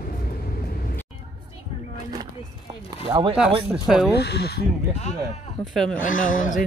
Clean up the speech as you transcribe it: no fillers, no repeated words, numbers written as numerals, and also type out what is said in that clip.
Yeah, I went in the pool. In the steam room yesterday. We'll film it when no one's in.